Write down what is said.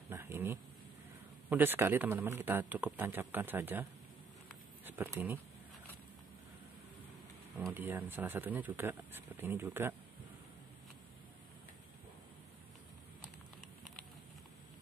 Nah, ini mudah sekali teman-teman, kita cukup tancapkan saja seperti ini. Kemudian salah satunya juga seperti ini juga.